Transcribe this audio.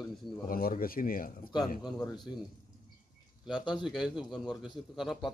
Bukan warga sini ya? Bukan warga sini. Kelihatan sih kayak itu bukan warga situ karena plat.